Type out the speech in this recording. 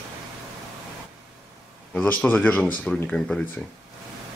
За что задержаны сотрудниками полиции?